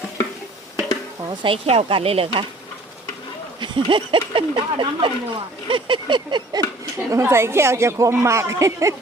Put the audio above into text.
โอ้ใส่แข้วกันเลยเหรอคะ เอาน้ำใหม่เลยว่ะ สงสัยแข้วจะคมมาก